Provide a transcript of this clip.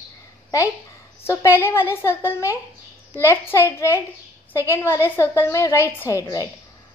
Right. सो पहले वाले circle में left side red, second वाले सर्कल में right side red.